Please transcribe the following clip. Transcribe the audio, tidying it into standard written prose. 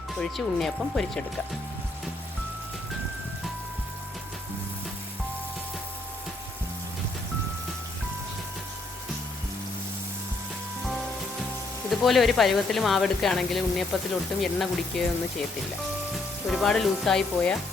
ഒഴിച്ച് ഉണ്ണിയപ്പം പൊരിച്ചെടുക്കാം. ഇതുപോലെ ഒരു പരുവത്തിൽ മാവെടുക്കുകയാണെങ്കിൽ ഉണ്ണിയപ്പത്തിലൊട്ടും എണ്ണ കുടിക്കുകയൊന്നും ചെയ്യത്തില്ല. ഒരുപാട് ലൂസായി പോയാൽ.